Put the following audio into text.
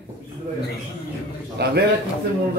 Ya ver gitsin.